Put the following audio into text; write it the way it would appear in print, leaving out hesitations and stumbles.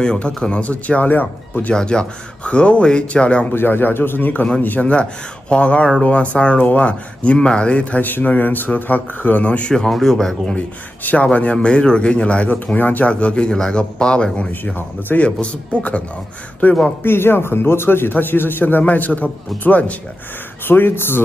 没有，它可能是加量不加价。何为加量不加价？就是你可能你现在花个20多万、30多万，你买了一台新能源车，它可能续航600公里，下半年没准给你来个同样价格，给你来个800公里续航的，这也不是不可能，对吧？毕竟很多车企它其实现在卖车它不赚钱，所以只。